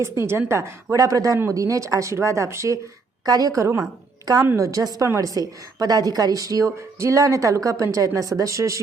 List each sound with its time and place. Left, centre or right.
0.0 s a woman's voice: right
3.2 s a woman's voice: right
4.5 s a woman's voice: right